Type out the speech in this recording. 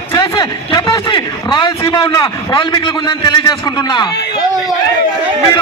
చేసే కెపాసిటీ రాయలసీమ ఉన్న వాల్మీకులకు ఉందని తెలియజేసుకుంటున్నా. మీరు.